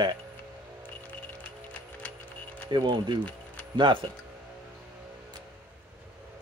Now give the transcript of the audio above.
That. It won't do nothing.